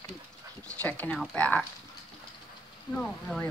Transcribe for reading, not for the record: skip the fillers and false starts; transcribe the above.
Keeps checking out back. I don't really